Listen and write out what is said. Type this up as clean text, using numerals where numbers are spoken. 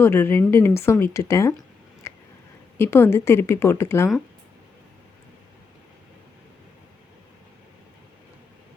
ஒரு 2 நிமிஷம் விட்டுட்டேன். இப்போ வந்து திருப்பி போட்டுக்கலாம்.